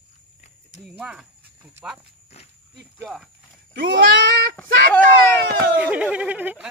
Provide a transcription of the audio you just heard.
5, 4, 3, 2, 1.